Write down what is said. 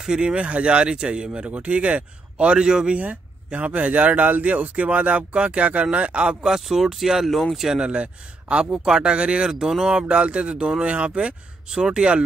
Free में 1000 ही चाहिए मेरे को, ठीक है। और जो भी है यहाँ पे 1000 डाल दिया। उसके बाद आपका क्या करना है, आपका शॉर्ट्स या लॉन्ग चैनल है, आपको कैटेगरी अगर दोनों आप डालते हैं तो दोनों यहाँ पे शॉर्ट या।